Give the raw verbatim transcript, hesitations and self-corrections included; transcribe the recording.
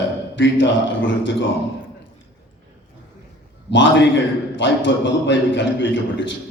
Beta அலுவலகத்துக்கும் மாதிரிகள் பாய்ப்ப பகுப்பாய்வுக்கு அனுப்பி வைக்கப்பட்டுச்சு.